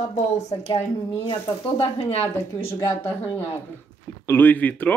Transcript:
A bolsa, que a minha tá toda arranhada, que os gatos arranharam. Louis Vuitton?